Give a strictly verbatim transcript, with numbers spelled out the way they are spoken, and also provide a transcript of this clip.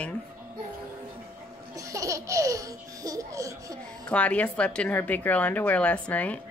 Claudia slept in her big girl underwear last night.